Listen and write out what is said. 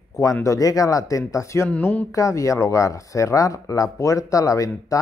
Cuando llega la tentación, nunca dialogar, cerrar la puerta, la ventana.